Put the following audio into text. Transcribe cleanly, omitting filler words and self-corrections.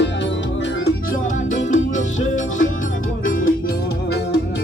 Chora quando eu chego, chora quando eu vou embora.